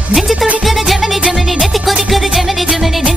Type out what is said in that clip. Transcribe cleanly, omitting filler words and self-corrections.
நெஞ்சு துடிக்குது ஜெமினி ஜெமினி, நெத்தி கொதிக்குது ஜெமினி ஜெமினி.